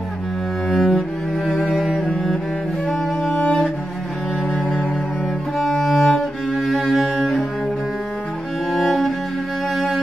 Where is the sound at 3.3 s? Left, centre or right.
Left.